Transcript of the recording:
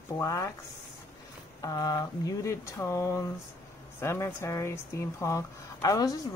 Blacks, muted tones, cemetery, steampunk. I was just